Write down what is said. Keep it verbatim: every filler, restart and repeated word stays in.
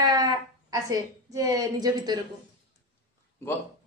ଆସେ ଯେ ନିଜ ଭିତରକୁ।